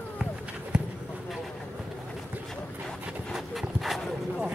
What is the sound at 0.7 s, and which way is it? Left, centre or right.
Clip-clop, centre.